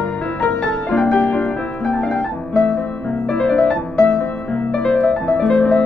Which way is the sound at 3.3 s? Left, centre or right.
Centre.